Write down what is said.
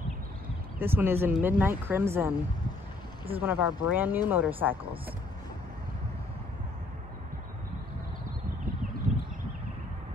This one is in Midnight Crimson. This is one of our brand new motorcycles.